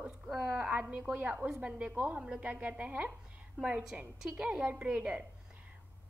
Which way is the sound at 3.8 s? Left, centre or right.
Centre.